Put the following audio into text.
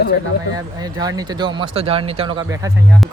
એટલે અમે અહીંયા ઝાડ નીચે, જો મસ્ત ઝાડ નીચે અમે લોકો બેઠા છે અહીંયા.